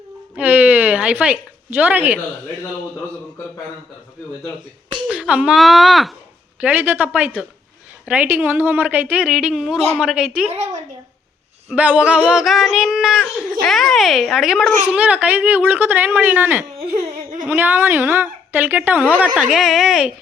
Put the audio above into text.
ಏ, ಹೈಫೈ ಜೋರಾಗಿ. ಲೈಟ್ ದಾಲ ದರ್ವಾಜ ಬಂದ್ ಕರ್, ಫ್ಯಾನ್ ಅಂತಾರ ಹಪ್ಪಿ ಎದ್ದೇಳಪ್ಪಿ. ಅಮ್ಮ, ಕೇಳಿದ್ದೆ ತಪ್ಪಾಯ್ತು. ರೈಟಿಂಗ್ ಒಂದು ಹೋಮ್ವರ್ಕ್ ಐತಿ, ರೀಡಿಂಗ್ ಮೂರು ಹೋಮ್ವರ್ಕ್ ಐತಿ. ಹೋಗ ಹೋಗ ನಿನ್ನ. ಏಯ್, ಅಡುಗೆ ಮಾಡ್ಬೇಕು ಸುಮ್ಮನೆ. ಕೈಗೆ ಉಳ್ಕೋದ್ರೆ ಏನು ಮಾಡಲಿ ನಾನು? ಮುನ್ಯಾವ ನೀವನು ತೆಲ್ಕೆಟ್ಟವನು, ಹೋಗತ್ತಾಗೆ. ಏಯ್.